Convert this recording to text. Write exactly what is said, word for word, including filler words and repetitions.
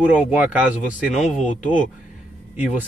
Por algum acaso você não voltou e você